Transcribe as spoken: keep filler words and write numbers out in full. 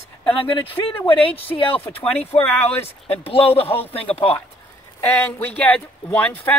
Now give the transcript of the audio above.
And I'm going to treat it with H C L for twenty-four hours and blow the whole thing apart. And we get one phenyl.